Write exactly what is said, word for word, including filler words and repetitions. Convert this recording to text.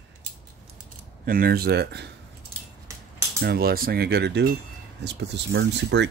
And there's that. Now the last thing I gotta do is put this emergency brake.